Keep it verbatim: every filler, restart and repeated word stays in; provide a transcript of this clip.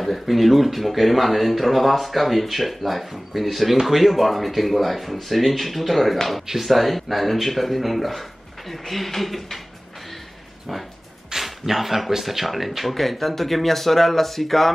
Quindi l'ultimo che rimane dentro la vasca vince l'iPhone. Quindi se vinco io, buono, mi tengo l'iPhone. Se vinci tu te lo regalo. Ci stai? Dai, non ci perdi nulla. Ok. Vai. Andiamo a fare questa challenge. Ok, intanto che mia sorella si cambia.